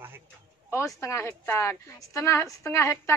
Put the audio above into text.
Oh, setengah hektar. Setengah hektar.